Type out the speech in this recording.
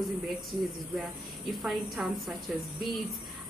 In the exchanges is where you find terms such as bids,